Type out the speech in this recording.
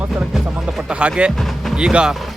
ಧರ್ಮಸ್ಥಳಕ್ಕೆ ಸಂಬಂಧಪಟ್ಟ ಹಾಗೆ ಈಗ.